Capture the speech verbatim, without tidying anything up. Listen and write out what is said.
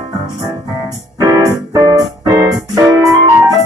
(no speech)